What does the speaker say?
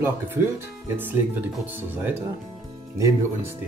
Gefüllt. Jetzt legen wir die kurz zur Seite. Nehmen wir uns die